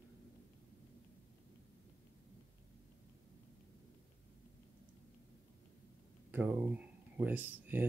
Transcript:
Go with it.